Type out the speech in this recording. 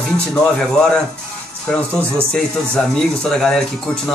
29 agora. Esperamos todos vocês, todos os amigos, toda a galera que curte o nosso.